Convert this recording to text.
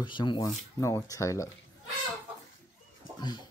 Xyoob ua noj ua tshais lawm.